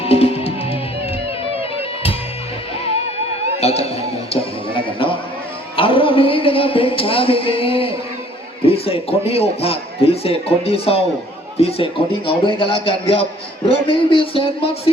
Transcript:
เราจัดให้จัดให้กันแล้วกันเนาะอารมณ์นี้นะครับเพลงช้าเพลงนี้ พิเศษคนที่อกหักพิเศษคนที่เศร้า พิเศษคนที่เหงาด้วยกันแล้วกันครับรอบนี้พิเศษมัก